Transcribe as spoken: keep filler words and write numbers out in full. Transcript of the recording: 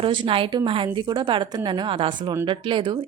రోజు నైట్ మెహందీ కూడా పెడుతున్నాను, అది అసలు ఉండట్లేదు.